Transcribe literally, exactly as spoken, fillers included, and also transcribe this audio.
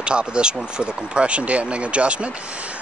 Top of this one for the compression dampening adjustment.